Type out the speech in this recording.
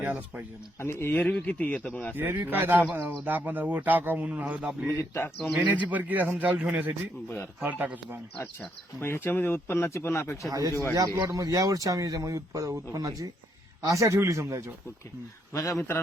यायलाच पाहिजे. आणि एरवी किती येतं मग असं? एरवी काय 10-15 वर टाका म्हणून हळद आपली म्हणजे टाका म्हणून. घेण्याची प्रक्रिया समजा चालू ठेवण्यासाठी हळद टाकत होतो आम्ही. अच्छा, मग ह्याच्यामध्ये उत्पन्नाची पण अपेक्षा तुमची वाढली. या प्लॉट मध्ये या वर्षी आम्ही याच्यामध्ये उत्पन्नाची आशा ठेवली समजा याच्यावर. ओके, बघा मित्रांनो.